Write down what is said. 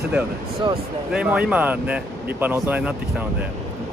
してたよね。そうですね。でもう今ね、立派な大人になってきたので。